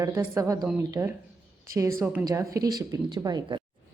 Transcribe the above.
دا 2.25 metre, 650 free shipping چ by کر۔